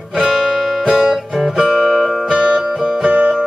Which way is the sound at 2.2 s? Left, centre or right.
Right.